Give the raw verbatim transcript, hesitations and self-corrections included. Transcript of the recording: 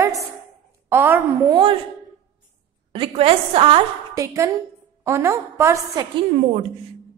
Or more requests are taken on a per second mode.